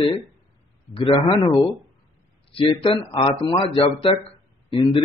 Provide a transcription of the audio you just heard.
ग्रहण हो, चेतन आत्मा जब तक इंद्रिय।